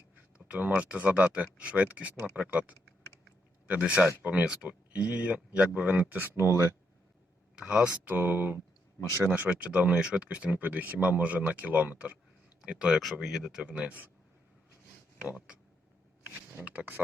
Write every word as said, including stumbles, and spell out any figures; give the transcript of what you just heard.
Тобто ви можете задати швидкість, наприклад, п'ятдесят по місту, і як би ви не тиснули газ, то машина швидше даної швидкості не поїде, хіба може на кілометр. І то, якщо ви їдете вниз. От. Так само.